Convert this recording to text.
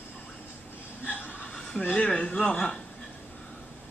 袂你袂爽啊！